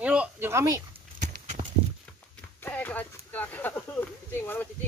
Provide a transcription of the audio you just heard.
Ngilu jeung kami. Eh, kelak, kelak. Cicing, mana mah cicing.